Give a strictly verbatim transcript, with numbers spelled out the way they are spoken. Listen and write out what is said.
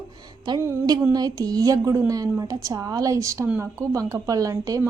దండిగా ఉన్నాయి, తీయగా కూడా ఉన్నాయన్నమాట. చాలా ఇష్టం నాకు బంకపళ్ళు అంటే.